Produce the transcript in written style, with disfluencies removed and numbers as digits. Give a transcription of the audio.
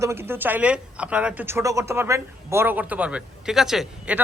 কিন্তু চাইলে আপনারা একটু ছোট করতে পারবেন, বড় করতে পারবেন, ঠিক আছে। এটা।